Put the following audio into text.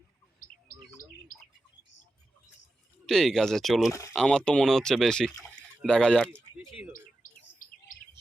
ঠিক আছে চলুন, আমার তো মনে হচ্ছে বেশি, দেখা যাক।